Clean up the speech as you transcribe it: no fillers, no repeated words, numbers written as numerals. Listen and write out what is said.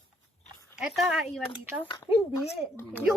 Ito, iwan dito. Hindi. Yung